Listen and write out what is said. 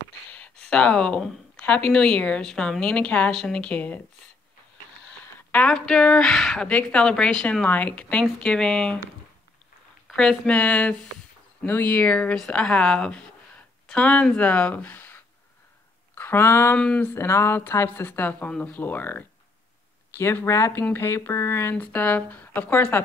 So, Happy New Year's from Nina Cash and the kids. After a big celebration like Thanksgiving, Christmas, New Year's, I have tons of crumbs and all types of stuff on the floor. Gift wrapping paper and stuff. Of course, I